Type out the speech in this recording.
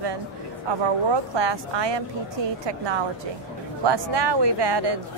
Of our world-class IMPT technology. Plus now we've added